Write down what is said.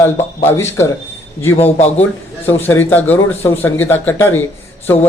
बाविस्कर, जीभाऊ बागुल, सौ सरिता गरुड, सौ संगीता कटारे, सौ.